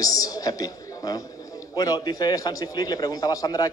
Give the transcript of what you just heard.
Happy. Yeah. Bueno, dice Hansi Flick, le preguntaba a Sandra.